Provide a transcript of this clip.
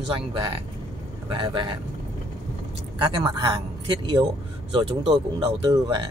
Doanh về các cái mặt hàng thiết yếu, rồi chúng tôi cũng đầu tư về.